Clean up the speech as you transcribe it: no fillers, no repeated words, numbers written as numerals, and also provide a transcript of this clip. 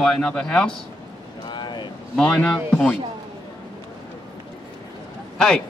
By another house? Minor point. Hey.